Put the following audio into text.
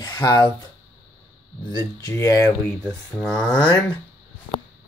Have the Jerry the slime.